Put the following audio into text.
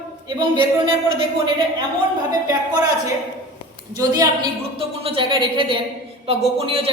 এবং বের করে নেওয়ার পরে দেখুন এটা এমনভাবে প্যাক করা আছে, যদি আপনি গুরুত্বপূর্ণ জায়গায় রেখে দেন বা গোপনীয়।